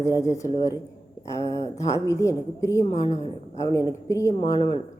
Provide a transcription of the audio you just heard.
ராஜா சொல்லுவார், தாவீது எனக்கு பிரியமானவன், அவன் எனக்கு பிரியமானவன்.